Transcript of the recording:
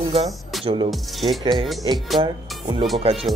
जो लोग देख रहे हैं एक बार उन लोगों का जो।